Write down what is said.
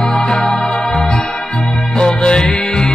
אורי.